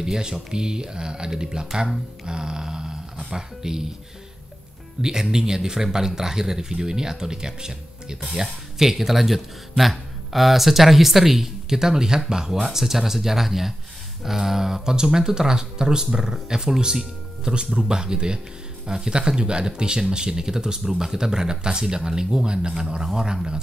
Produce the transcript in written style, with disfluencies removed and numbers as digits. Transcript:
Tokopedia, Shopee ada di belakang, apa, di ending ya, di frame paling terakhir dari video ini atau di caption gitu ya. Oke, kita lanjut. Nah, secara history kita melihat bahwa secara sejarahnya konsumen tuh terus berevolusi, terus berubah gitu ya. Kita kan juga adaptation machine ya, kita terus berubah, kita beradaptasi dengan lingkungan, dengan orang-orang, dengan